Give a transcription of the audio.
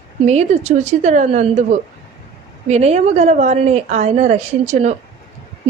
మీదు చూచిదనందువు. వినయము గల వారిని ఆయన రక్షించును.